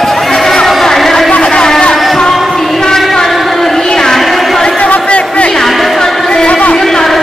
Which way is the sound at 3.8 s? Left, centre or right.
Centre.